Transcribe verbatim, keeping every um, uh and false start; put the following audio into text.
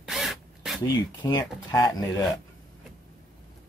See, you can't tighten it up.